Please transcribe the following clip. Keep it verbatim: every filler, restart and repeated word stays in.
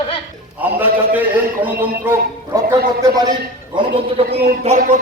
আমরা যাতে এই গণতন্ত্র রক্ষা করতে পারি, গণতন্ত্রকে পুনরুদ্ধার করতে।